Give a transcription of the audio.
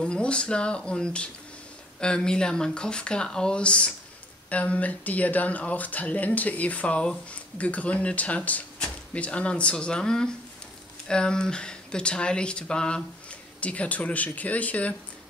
Mosler und Mila Mankowka aus, die ja dann auch Talente e.V. gegründet hat, mit anderen zusammen. Beteiligt war die katholische Kirche.